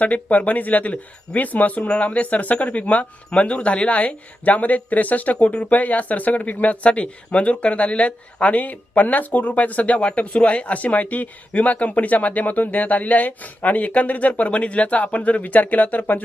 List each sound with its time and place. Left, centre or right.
0.0 s speech: left
3.2 s speech: left
10.0 s speech: left